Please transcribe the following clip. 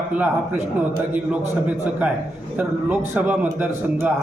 आपला हा प्रश्न होता की लोकसभेचं काय, तर लोकसभा मतदारसंघ हा.